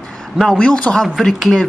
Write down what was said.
Now, we also have very clear